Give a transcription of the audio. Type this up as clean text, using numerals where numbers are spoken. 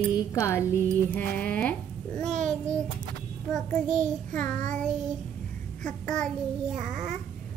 काली है। मेरी बकरी हारी काली है।